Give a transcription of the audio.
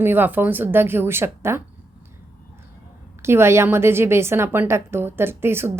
तुम्ही वाफवूनसुद्धा घेऊ शकता किंवा यामध्ये जे बेसन आपण टाकतो तर ते सुद्धा.